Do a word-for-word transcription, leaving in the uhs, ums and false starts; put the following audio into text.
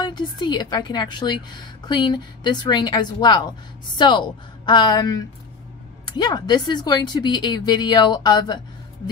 To see if I can actually clean this ring as well. So, um, yeah, this is going to be a video of